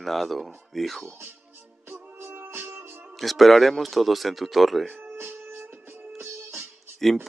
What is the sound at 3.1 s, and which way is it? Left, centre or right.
Speech, centre.